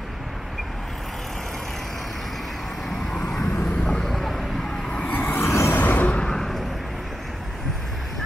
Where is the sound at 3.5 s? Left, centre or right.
Left.